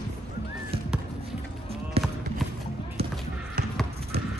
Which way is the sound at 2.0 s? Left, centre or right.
Right.